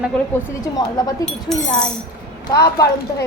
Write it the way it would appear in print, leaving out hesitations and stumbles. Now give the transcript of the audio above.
করে কষিয়ে দিচ্ছি, মশলাপাতি কিছুই নাই, সব বাড়ন্ত হয়ে।